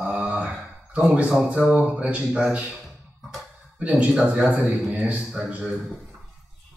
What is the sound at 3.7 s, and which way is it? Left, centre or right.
A man's voice, centre.